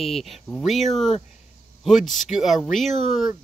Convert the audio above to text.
A rear hood scoop, a rear